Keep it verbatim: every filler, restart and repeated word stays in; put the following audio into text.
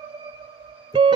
(no speech)